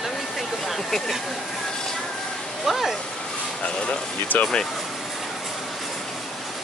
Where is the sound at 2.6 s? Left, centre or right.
Centre.